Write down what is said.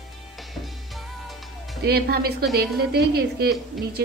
तो ये हम इसको देख लेते हैं कि इसके नीचे।